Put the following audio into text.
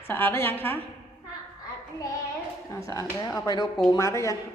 สะอาดหรือยังคะ สะอาดแล้ว สะอาดแล้วเอาไปดูปู่มาได้ยัง